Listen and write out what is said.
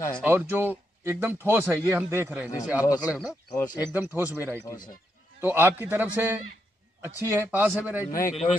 और जो एकदम ठोस है, ये हम देख रहे हैं, जैसे आप पकड़े हो ना, एकदम ठोस वेराइटी है। तो आपकी तरफ से अच्छी है, पास है वेराइटी? नहीं, कोई।